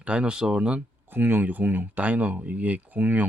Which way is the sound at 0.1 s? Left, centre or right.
Centre.